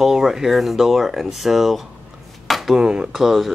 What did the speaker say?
Hole right here in the door, and so boom, it closes.